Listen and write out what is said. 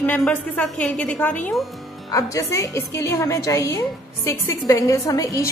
Members के साथ खेल के दिखा रही हूँ। अब जैसे इसके लिए हमें चाहिए 6 6 बैंगल्स हमें ईच।